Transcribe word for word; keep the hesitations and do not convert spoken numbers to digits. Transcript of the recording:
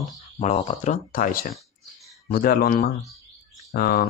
મળવાપાત્ર થાય છે. મુદ્રા લોનમાં.